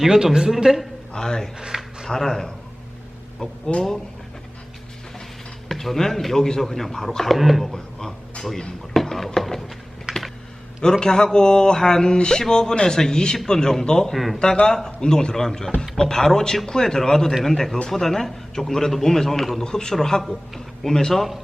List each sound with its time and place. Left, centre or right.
0.0 s a man's voice: centre
1.1 s speech: centre
1.5 s a sound: centre
2.0 s speech: centre
3.7 s speech: centre
5.6 s speech: centre
7.7 s speech: centre
8.9 s a sound: centre
10.1 s computer keyboard: centre
11.0 s speech: centre
14.1 s speech: centre
14.6 s speech: centre